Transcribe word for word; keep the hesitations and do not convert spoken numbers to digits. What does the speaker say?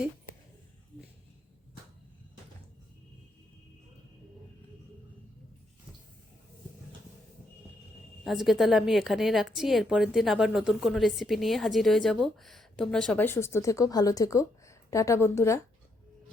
আজকে তাহলে আমি এখানেই রাখছি, এরপরের দিন আবার নতুন কোনো রেসিপি নিয়ে হাজির হয়ে যাব। তোমরা সবাই সুস্থ থেকো, ভালো থেকো। টাটা বন্ধুরা।